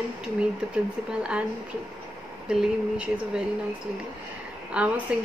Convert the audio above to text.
To meet the principal, and believe me, she's a very nice lady. I was thinking.